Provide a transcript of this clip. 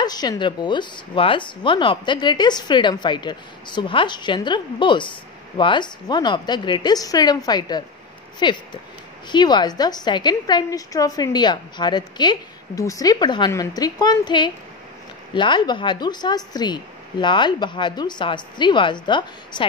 Chandra Bose was one of the greatest freedom fighter. Subhash Chandra Bose was one of the greatest freedom fighter. Fifth, he was the second Prime Minister of India. Bharat के दूसरे प्रधानमंत्री कौन थे? Lal Bahadur Shastri. Lal Bahadur Shastri was the